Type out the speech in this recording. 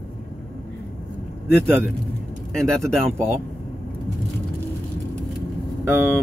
This doesn't, and that's a downfall.